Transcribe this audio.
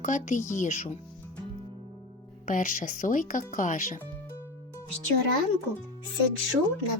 Шукати їжу. Перша сойка каже: Щоранку сиджу на